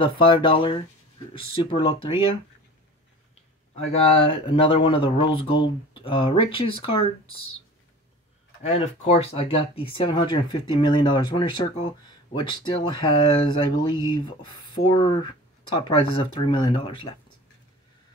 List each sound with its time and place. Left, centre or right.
0.0 s speech: centre
3.7 s speech: left
8.6 s speech: left